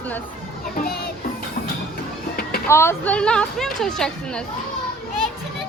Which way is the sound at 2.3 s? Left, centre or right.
Left.